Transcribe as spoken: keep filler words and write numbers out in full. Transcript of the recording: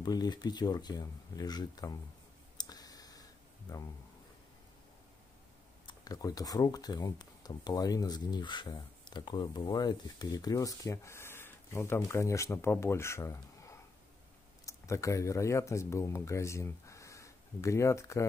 Были и в пятерке, лежит там, там какой-то фрукт, и он там половина сгнившая. Такое бывает и в Перекрестке. Но там, конечно, побольше такая вероятность. Был магазин «Грядка».